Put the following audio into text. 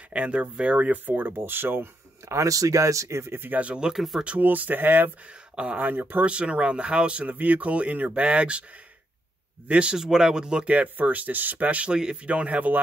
and they're very affordable. So honestly, guys, if you guys are looking for tools to have on your person, around the house, in the vehicle, in your bags, this is what I would look at first, especially if you don't have a lot.